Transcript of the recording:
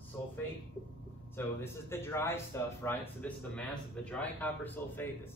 sulfate. So this is the dry stuff, right? So this is the mass of the dry copper sulfate. This